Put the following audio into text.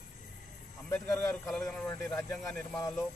అంబేద్కర్ గారు కలలుగన్నటువంటి రాజ్యాంగ నిర్మాణంలో.